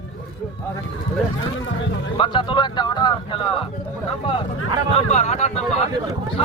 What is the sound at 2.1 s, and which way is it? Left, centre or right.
Speech, left.